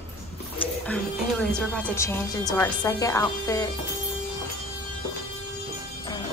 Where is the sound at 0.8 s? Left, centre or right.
Centre.